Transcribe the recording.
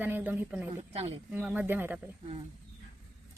आणि एकदम ही पण नाही ते. चांगले. मध्यम आहेत आपले. हां.